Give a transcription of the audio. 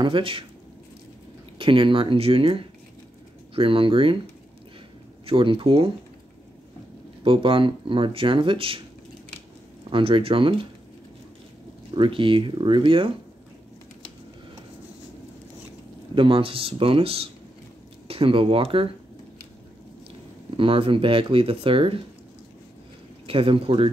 Kenyon Martin Jr., Draymond Green, Jordan Poole, Boban Marjanovic, Andre Drummond, Ricky Rubio, Domantas Sabonis, Kemba Walker, Marvin Bagley III, Kevin Porter.